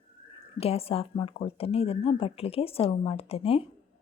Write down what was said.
Gas off ಮಾಡ್ಕೊಳ್ತೇನೆ. ಇದನ್ನು ಬಟ್ಲಿಗೆ serve ಮಾಡ್ತೇನೆ.